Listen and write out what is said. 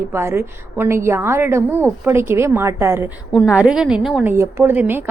உன்னை யாரிடமும் ஒப்படைக்கவே மாட்டார். உன் அருகே நின்று உன்னை எப்பொழுதுமே.